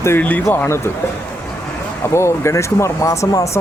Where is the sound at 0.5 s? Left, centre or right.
Left.